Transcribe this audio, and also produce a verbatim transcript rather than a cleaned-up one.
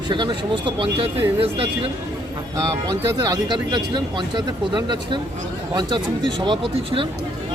সেখানে সমস্ত পঞ্চায়েতের এনএসরা ছিলেন, আহ, পঞ্চায়েতের আধিকারিকরা ছিলেন, পঞ্চায়েতের প্রধানরা ছিলেন, পঞ্চায়েত সমিতির সভাপতি ছিলেন।